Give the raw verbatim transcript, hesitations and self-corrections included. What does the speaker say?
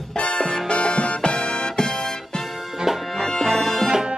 (no speech)